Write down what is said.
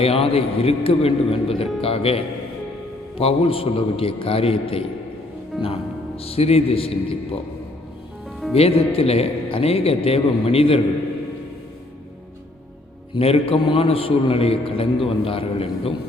மறையாது இருக்க வேண்டும் என்பதற்காக பவுல் சொல்ல வேண்டிய காரியத்தை நாம் சிறிது சிந்திப்போம். வேதத்தில் அநேக தேவ மனிதர்கள் நெருக்கமான சூழ்நிலையை கடந்து வந்தார்கள் என்றும்.